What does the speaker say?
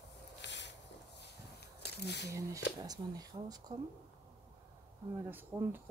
Damit wir hier erstmal nicht rauskommen, haben wir das rund.